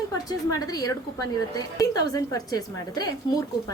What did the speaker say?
Purchase ಮಾಡಿದ್ರೆ ಎರಡು coupon ಇರುತ್ತೆ. 15,000 ಪರ್ಚೇಸ್ ಮಾಡಿದ್ರೆ ಮೂರು ಕೂಪನ್.